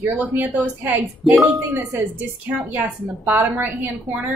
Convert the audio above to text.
You're looking at those tags, anything that says discount yes in the bottom right-hand corner.